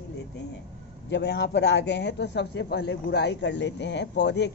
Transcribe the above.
लेते हैं। जब यहाँ पर आ गए हैं तो सबसे पहले गुड़ाई कर लेते हैं पौधे।